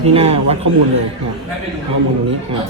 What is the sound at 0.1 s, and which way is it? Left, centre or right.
Speech, right.